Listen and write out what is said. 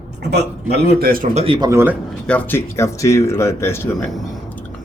അപ്പോൾ നല്ലൊരു ടേസ്റ്റുണ്ട്. ഈ പറഞ്ഞ പോലെ ഇറച്ചിയുടെ ടേസ്റ്റ് തന്നെ.